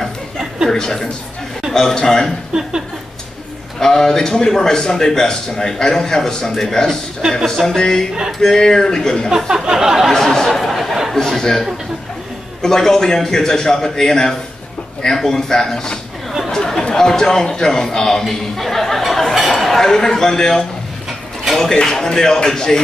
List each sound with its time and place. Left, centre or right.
0.7 s a man's voice: centre
2.5 s a sound: centre
3.8 s a man's voice: centre
7.2 s a sound: centre
7.4 s a man's voice: centre
9.5 s a sound: centre
10.1 s a sound: centre
11.2 s a man's voice: centre
12.6 s a man's voice: centre
16.4 s chatter: centre
16.9 s a man's voice: centre
21.7 s a man's voice: centre